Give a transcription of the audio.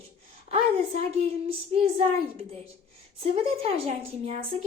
Adeta gerilmiş bir zar gibidir. Sıvı deterjan kimyası.